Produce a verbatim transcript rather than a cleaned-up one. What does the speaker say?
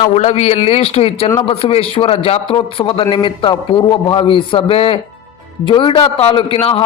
ಉಳವಿಯಲ್ಲಿ ಶ್ರೀ ಚನ್ನಬಸವೇಶ್ವರ ಜಾತ್ರೋತ್ಸವದ ನಿಮಿತ್ತ ಪೂರ್ವಭಾವಿ ಸಭೆ. ಜೋಯಿಡಾ ತಾಲೂಕಿನ.